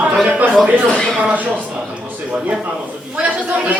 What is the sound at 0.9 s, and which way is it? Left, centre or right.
Speech, centre.